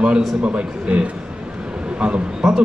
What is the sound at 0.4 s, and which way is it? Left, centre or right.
A man's voice, right.